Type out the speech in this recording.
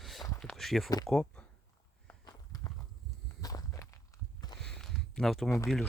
Також є фуркоп. На автомобілю.